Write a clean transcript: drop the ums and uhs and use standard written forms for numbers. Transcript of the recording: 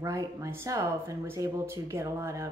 Write myself and was able to get a lot out.